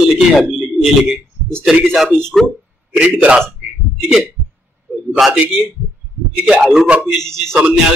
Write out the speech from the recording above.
लिखें या ए लिखें, इस तरीके से आप इसको प्रिंट करा सकते हैं, ठीक है। तो ये बात है कि ठीक है, I hope आपको ये चीज समझ में आ।